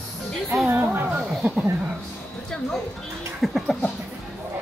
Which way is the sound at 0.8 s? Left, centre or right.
Right.